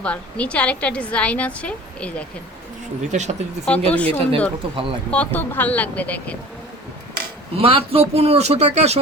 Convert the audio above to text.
আবার নিচে আরেকটা ডিজাইন আছে, এই দেখেন। এটার সাথে যদি ফিঙ্গারিং এটা দেন কত ভালো লাগবে, কত ভাল লাগবে দেখেন। মাত্র 1500 টাকা।